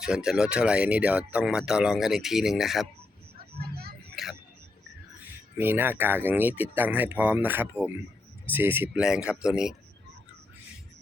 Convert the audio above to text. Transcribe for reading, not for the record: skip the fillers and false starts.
ส่วนจะลดเท่าไหร่อันนี้เดี๋ยวต้องมาต่อรองกันอีกทีหนึ่งนะครับ ครับ มีหน้ากากอย่างนี้ติดตั้งให้พร้อมนะครับผม 40 แรงครับตัวนี้